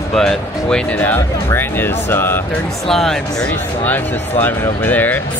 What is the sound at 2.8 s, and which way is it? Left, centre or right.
Speech, centre.